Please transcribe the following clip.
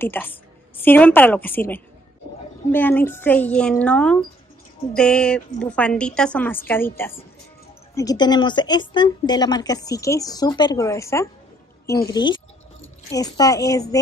Sirven para lo que sirven. Vean, se llenó de bufanditas o mascaditas. Aquí tenemos esta de la marca CK, súper gruesa, en gris. Esta es de